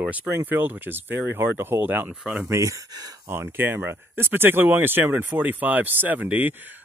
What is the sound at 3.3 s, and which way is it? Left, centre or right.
Speech, right.